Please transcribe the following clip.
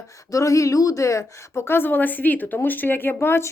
Дорогі люди, показувала світу, тому що, як я бачу,